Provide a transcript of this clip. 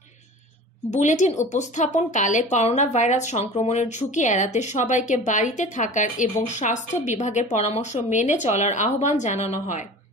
Bulletin উপস্থাপনকালে corona virus সংক্রমণের ঝুঁকি এড়াতে সবাইকে বাড়িতে থাকার এবং স্বাস্থ্য বিভাগের পরামর্শ মেনে চলার আহ্বান জানানো হয়।